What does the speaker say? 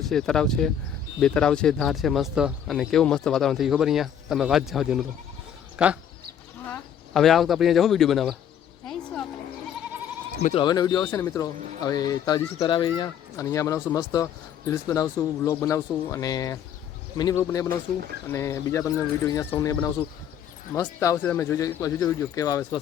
છે, તળાવ છે, બે તળાવ છે, ધાર છે મસ્ત. અને કેવું મસ્ત વાતાવરણ થઈ ગયું ખબર અહીંયા? તમે વાત જવા દેનું તો કા. હા. હવે આ વખતે આપણે અહીંયા જાઓ વિડીયો બનાવવા. જઈશું આપણે. મિત્રો, હવેનો વિડીયો આવશે ને મિત્રો, હવે તારા જઈશું તળાવે અહીંયા અને અહીંયા બનાવશું મસ્ત રીલ્સ બનાવશું, વ્લોગ બનાવશું અને મિની વ્લોગ બનાવશું અને બીજા પણ વિડીયો અહીંયા સોંગને બનાવશું. મસ્ત આવશે, તમે જોજો, એકવાર જોજો વિડીયો કેવા આવે. સરસ.